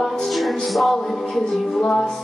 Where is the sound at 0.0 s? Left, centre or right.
Centre.